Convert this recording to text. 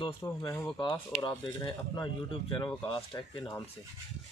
दोस्तों, मैं हूं वकास और आप देख रहे हैं अपना YouTube channel Waqas take के नाम से।